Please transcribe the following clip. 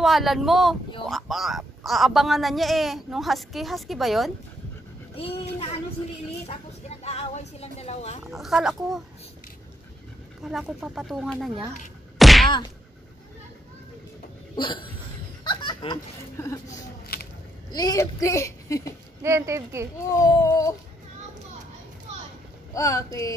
Walan mo. Aabangan na niya eh. Nung husky. Husky ba yon? Eh, naano si Lili, tapos nag-aaway silang dalawa. Akala ko papatungan na niya. Ah. Lipki. Hindi, Tibki. Oo. Okay.